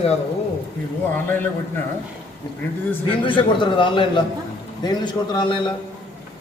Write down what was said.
కాదు. మీరు ఆన్లైన్లో కొట్టినా ఈ ప్రింట్ తీసి దీన్ని చూసే కొడతారు కదా ఆన్లైన్లో. దేన్ని చూసి కొడతారు ఆన్లైన్లో?